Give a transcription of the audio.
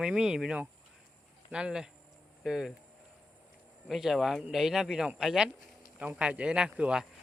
ไม่มีพี่น้อง นั่นเลย เออ ไม่ใช่ว่าใดนะพี่น้องประหยัดต้องเข้าใจนะคือว่า